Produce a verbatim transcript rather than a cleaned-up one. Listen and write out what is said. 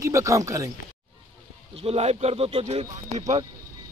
में काम करेंगे। उसको लाइव कर दो तो जी दीपक।